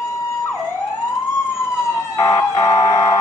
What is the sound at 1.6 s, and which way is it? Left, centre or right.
Emergency vehicle, left.